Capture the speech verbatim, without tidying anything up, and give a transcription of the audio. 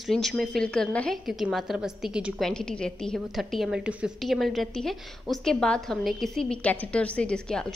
Syringe में fill करना है, क्योंकि मात्रा बस्ती की जो क्वांटिटी रहती है वो thirty M L to fifty M L रहती है। उसके बाद हमने किसी भी कैथेटर से, जिसके।